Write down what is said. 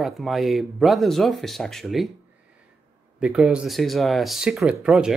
At my brother's office actually, because this is a secret project.